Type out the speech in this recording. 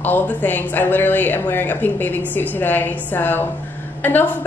All of the things. I literally am wearing a pink bathing suit today, so enough.